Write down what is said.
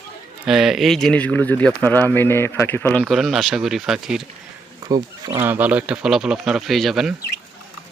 এই জিনিসগুলো যদি আপনারা মেনে পাখি পালন করেন, আশা করি পাখির খুব ভালো একটা ফলাফল আপনারা পেয়ে যাবেন।